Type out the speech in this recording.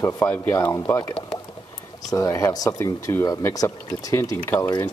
A 5-gallon bucket so that I have something to mix up the tinting color in.